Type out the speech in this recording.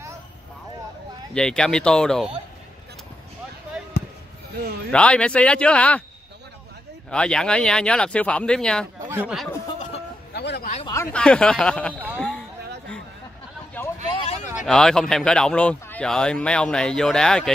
Giày Kamito đồ. Rồi Messi đá trước hả? Rồi dặn rồi nha, nhớ lập siêu phẩm tiếp nha. Rồi không thèm khởi động luôn. Trời ơi, mấy ông này vô đá kỳ.